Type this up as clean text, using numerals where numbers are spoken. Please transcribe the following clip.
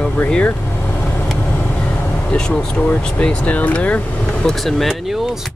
Over here, additional storage space down there, books and manuals.